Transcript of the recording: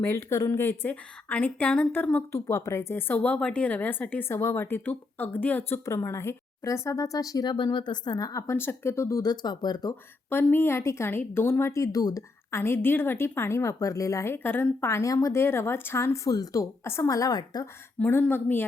Melt करून घ्यायचे आणि त्यानंतर मग तूप वापरायचे. 1.25 वाटी रव्यासाठी 1.25 वाटी तूप अगदी अचूक प्रमाण आहे. प्रसादाचा शिरा बनवत असताना आपण शक्यतो दूधच वापरतो, पण मी या ठिकाणी 2 वाटी दूध आणि 1.5 वाटी पाणी वापरलेलं आहे, कारण पाण्यामध्ये रवा छान फुलतो असं मला वाटतं, म्हणून मग मी या